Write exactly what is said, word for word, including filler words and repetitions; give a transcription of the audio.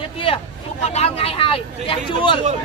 គារពួកគាត់ដល់ថ្ងៃហើយផ្ទះជួល។